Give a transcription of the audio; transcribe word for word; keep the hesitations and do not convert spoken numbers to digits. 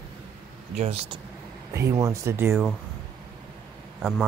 Just, he wants to do a